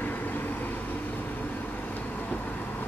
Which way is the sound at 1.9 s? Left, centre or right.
Left.